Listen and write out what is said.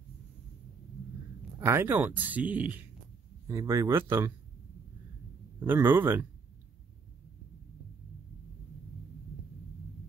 I don't see anybody with them. And they're moving.